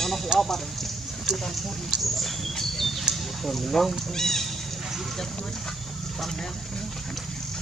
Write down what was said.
នោះល្អបាត់ជួយតាម។ ម្ដង។